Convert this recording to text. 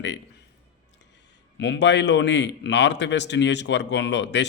ముంబైలోని north west నియోజకవర్గంలో.